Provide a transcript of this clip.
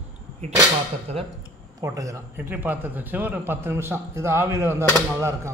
இட்லி பாத்திரத்தில் போட்டுக்கிறோம். இட்லி பாத்திரத்தை வச்சு ஒரு 10 நிமிஷம் இது ஆவியில் வந்தால் தான் நல்லாயிருக்கும்.